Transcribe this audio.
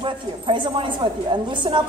With you. Praise him when he's with you. And loosen up.